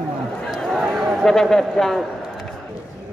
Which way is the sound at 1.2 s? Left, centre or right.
Centre.